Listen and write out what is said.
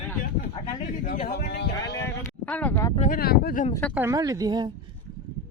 હાલો, તો આપણે છે ને આ બધા ચક્કર મારી લીધી હે.